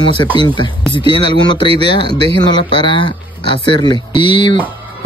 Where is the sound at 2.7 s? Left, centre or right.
Left.